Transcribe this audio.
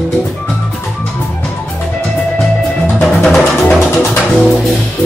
(no speech)